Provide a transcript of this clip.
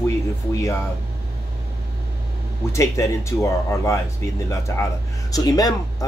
We take that into our lives, bi'idhnillah ta'ala. So Imam